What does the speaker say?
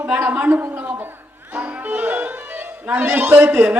ಬೇಡ, ಮಣ್ಣು ಮುಗ್ನ ಹೋಗ್ಬೇಕು. ನಂದಿಷ್ಟ ಐತಿ.